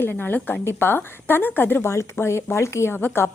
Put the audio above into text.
இல்லைனாலும் கண்டிப்பாக தனா கதிர் வாழ்க்கையாவை.